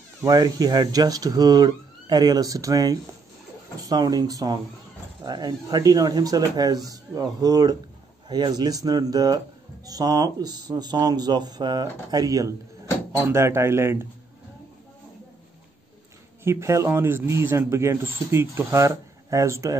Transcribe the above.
Where he had just heard Ariel's strange sounding song. And Ferdinand himself has heard, he has listened the songs of Ariel on that island. He fell on his knees and began to speak to her as to a